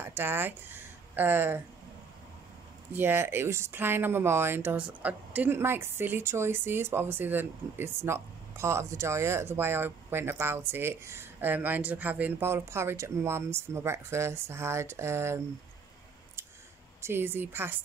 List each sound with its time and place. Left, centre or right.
0.0 s speech: right
2.9 s a woman's voice: right
17.0 s a woman's voice: right